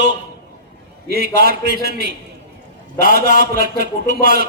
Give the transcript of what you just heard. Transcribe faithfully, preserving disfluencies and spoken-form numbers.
ఈ కార్పొరేషన్ ని దాదాపు లక్ష కుటుంబాలకు.